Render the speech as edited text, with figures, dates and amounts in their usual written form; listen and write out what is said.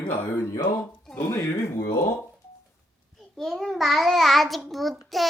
이름이 아연이야? 너는 이름이 뭐야? 얘는 말을 아직 못해.